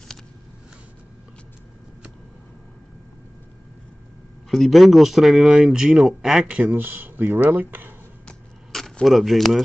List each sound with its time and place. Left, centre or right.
4.5 s speech: centre
6.4 s speech: right
9.0 s speech: centre